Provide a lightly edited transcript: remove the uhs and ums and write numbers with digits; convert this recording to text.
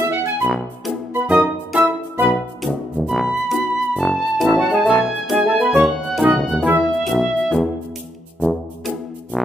(no speech)